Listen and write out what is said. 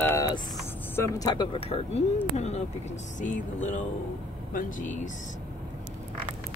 Some type of a curtain. I don't know if you can see the little bungees.